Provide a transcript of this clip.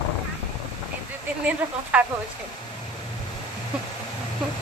2-3 ଦିନର କଥା କହୁଛେ।